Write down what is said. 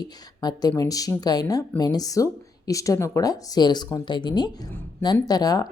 ಮತ್ತು ಮೆಣಸಿನ್ಕಾಯಿನ, ಮೆಣಸು ಇಷ್ಟನ್ನು ಕೂಡ ಸೇರಿಸ್ಕೊತಾ ಇದ್ದೀನಿ. ನಂತರ.